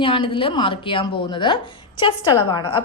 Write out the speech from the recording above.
ഞാനിതിൽ മാർക്ക് ചെയ്യാൻ പോകുന്നത് ചെസ്റ്റ് അളവാണ്.